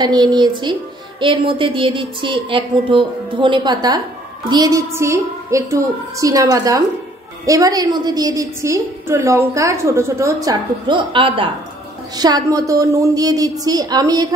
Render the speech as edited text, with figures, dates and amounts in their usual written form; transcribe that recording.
নিয়ে নিয়েছি। এর মধ্যে দিয়ে দিচ্ছি এক মুঠো ধনে পাতা, দিয়ে দিচ্ছি একটু চীনা বাদাম। এবার এর মধ্যে দিয়ে দিচ্ছি একটু লঙ্কা, ছোট ছোট 4 টুকরো আদা, স্বাদ মতো নুন দিয়ে দিচ্ছি। আমি এখানে।